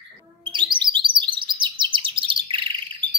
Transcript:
(no speech)